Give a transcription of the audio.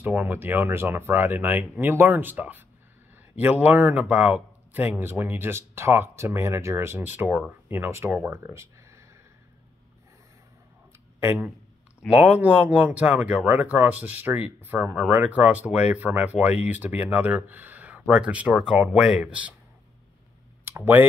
Store with the owners on a Friday night, and you learn stuff. You learn about things when you just talk to managers and store workers. And long, long, long time ago, right across the street from, or right across the way from FYE used to be another record store called Waves.